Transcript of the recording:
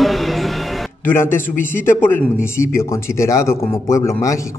Durante su visita por el municipio considerado como pueblo mágico